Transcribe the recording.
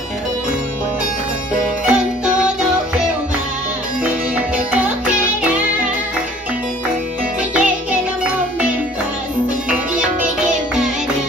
Con todo Jehová me recogerá. Llegue el momento, a su gloria me llevará.